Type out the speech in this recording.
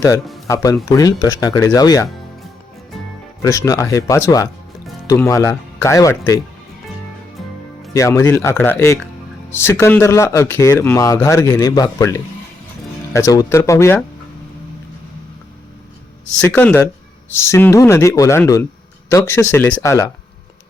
तर आपण पुढील प्रश्नाकडे जाऊया. प्रश्न आहे पाचवा, तुम्हाला काय वाटते? यामधील आकडा 1, सिकंदरला अखेर माघार घेणे भाग पडले. याचं उत्तर पाहूया. सिकंदर सिंधू नदी ओलांडून तक्षशिलेस आला.